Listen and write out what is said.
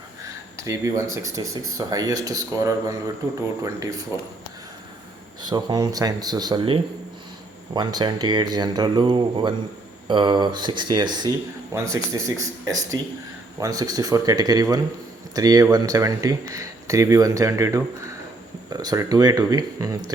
3B 166. So highest scorer ಬಂದುಬಿಟ್ಟು 224. So home ಸೈನ್ಸಸಲ್ಲಿ 178 general, 160 SC, 166 ST, 164 category 1, 3A 170, 3B 172, sorry, 2A 2B.